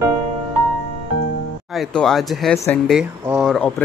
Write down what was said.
हाय, तो आज है संडे और ऑपरेशन।